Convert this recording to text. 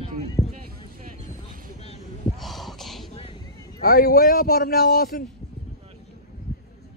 Okay. All right, you're way up on him now, Austin.